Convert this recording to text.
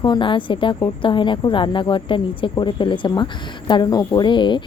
এখন আর সেটা করতে হয় না, এখন রান্নাঘরটা নিচে করে ফেলেছে মা, কারণ ওপরে।